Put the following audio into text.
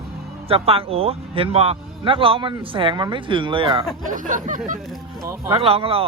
จะปังโอ้เห็นบอนักร้องมันแสงมันไม่ถึงเลยอ่ะ นักร้องหล่อ